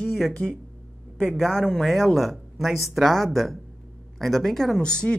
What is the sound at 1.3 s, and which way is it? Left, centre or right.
Speech, centre.